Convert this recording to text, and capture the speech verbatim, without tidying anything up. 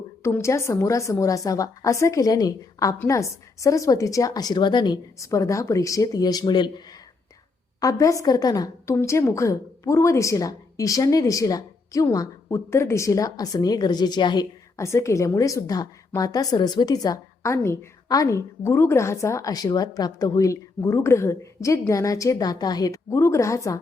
तुमच्या समोरासमोर असावा. असं केल्याने आपणास सरस्वतीच्या आशीर्वादाने स्पर्धा परीक्षेत यश मिळेल. अभ्यास करताना तुमचे मुख पूर्व दिशेला, ईशान्य दिशेला किंवा उत्तर दिशेला असणे गरजेचे आहे. असं केल्यामुळे सुद्धा माता सरस्वतीचा आणि आणि गुरुग्रहाचा आशीर्वाद प्राप्त होईल. गुरुग्रह जे ज्ञानाचे दाता आहेत, गुरुग्रहाचा.